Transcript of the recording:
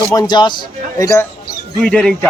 50, এটা 2 দেড় এইটা।